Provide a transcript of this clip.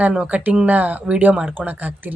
ನಾನು ಕಟ್ಟಿಂಗ್ನ ವೀಡಿಯೋ ಮಾಡ್ಕೊಳಕ್ಕಾಗ್ತಿಲ್ಲ.